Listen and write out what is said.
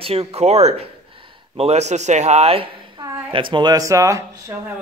To court. Melissa, say hi. Hi. That's Melissa. She'll have